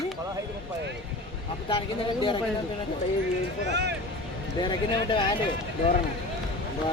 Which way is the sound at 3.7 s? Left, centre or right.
Right.